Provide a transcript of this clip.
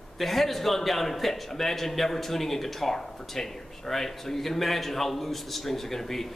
The head has gone down in pitch. Imagine never tuning a guitar for 10 years, all right? So you can imagine how loose the strings are going to be.